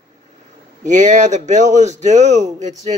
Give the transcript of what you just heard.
Yeah, the bill is due. It's